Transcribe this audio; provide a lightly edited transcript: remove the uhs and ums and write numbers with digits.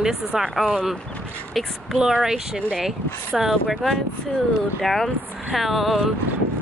This is our own exploration day. So we're going to downtown.